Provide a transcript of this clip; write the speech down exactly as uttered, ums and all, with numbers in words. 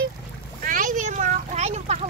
ហើយវាមកហើយខ្ញុំប៉ះ។